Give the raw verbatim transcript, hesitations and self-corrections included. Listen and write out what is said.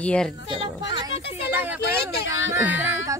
Cierto. Se los pone para que se los quite.